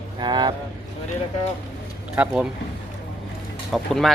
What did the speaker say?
ครับ สวัสดีนะครับ ครับผม ขอบคุณมาก